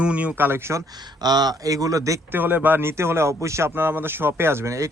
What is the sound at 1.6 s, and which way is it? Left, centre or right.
Speech, right.